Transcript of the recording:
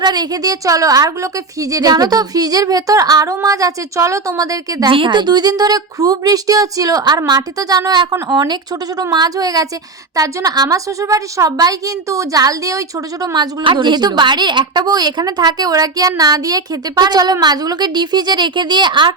রেখে দিয়ে চলো আরগুলোকে ফ্রিজে। জানো তো ফ্রিজের ভেতর আরো মাছ আছে, চলো তোমাদেরকে। যেহেতু 2 দিন ধরে খুব বৃষ্টি হচ্ছিল আর মাঠে তো জানো এখন অনেক ছোট ছোট মাছ হয়ে গেছে, তার জন্য আমার শ্বশুরবাড়ির সবাই কিন্তু জাল দিয়ে ওই ছোট ছোট মাছগুলো। আর যেহেতু বাড়ির একটা বউ এখানে থাকে, ওরা কি আর না দিয়ে খেতে পারে? চলো মাছগুলোকে ডিপ ফ্রিজে রেখে দিয়ে আর।